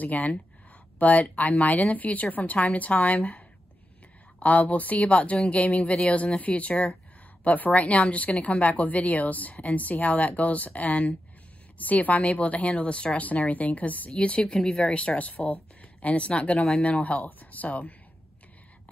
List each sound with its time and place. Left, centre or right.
0.0 s a woman's voice: left
14.1 s a woman's voice: left